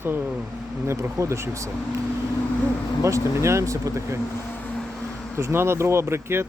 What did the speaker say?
Не проходиш і все. Ну, бачите, міняємося потихеньку. Тож треба дрова брикет.